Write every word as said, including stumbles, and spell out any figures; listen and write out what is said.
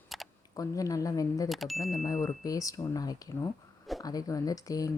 கொஞ்சம் நல்லா வெந்ததுக்கப்புறம் இந்த மாதிரி ஒரு பேஸ்ட் ஒன்று அரைக்கணும். அதுக்கு வந்து தேங்காய்.